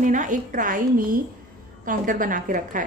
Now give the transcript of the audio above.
ने ना एक try me counter बना के रखा है।